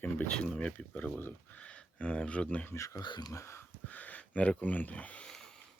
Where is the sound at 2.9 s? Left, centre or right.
Left.